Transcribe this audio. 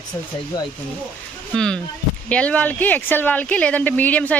XL size అవుతుంది. L వాళ్ళకి, XL వాళ్ళకి, లేదంటే మీడియం.